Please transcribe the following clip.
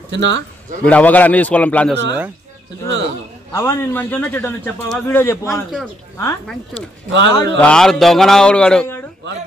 వీడు అవ్వగాడు అన్ని తీసుకోవాలని ప్లాన్ చేస్తుంది. అవా నేను మంచిగా చెడ్డ చెప్పవా? వీడియో చెప్పు. వాడు దొంగనావుడు వాడు.